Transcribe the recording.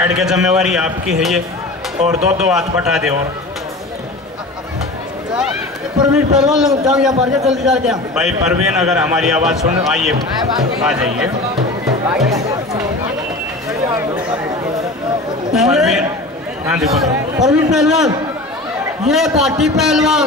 के जिम्मेवारी आपकी है ये, और दो दो हाथ बढ़ा दे। और प्रवीण पहलवान जांगिया पर के जल्दी कर गया। भाई परवीन अगर हमारी आवाज सुन, आइए आ जाइए। परवीन, हाँ जी बोलो। प्रवीण पहलवान, ये पार्टी पहलवान।